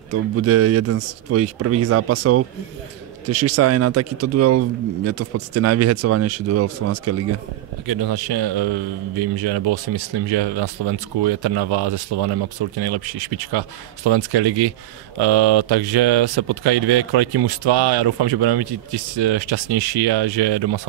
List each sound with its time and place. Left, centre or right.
0.1 s speech: right
7.8 s a man's voice: right